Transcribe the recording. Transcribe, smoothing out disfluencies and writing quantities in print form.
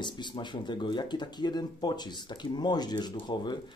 Z Pisma Świętego, jaki taki jeden pocisk, taki moździerz duchowy.